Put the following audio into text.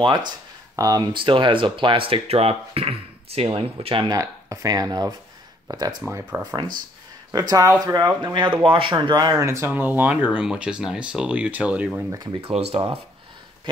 Still has a plastic drop ceiling, which I'm not a fan of, but that's my preference. We have tile throughout, and then we have the washer and dryer in its own little laundry room, which is nice. A little utility room that can be closed off.